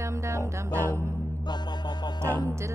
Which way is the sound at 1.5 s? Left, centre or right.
Left.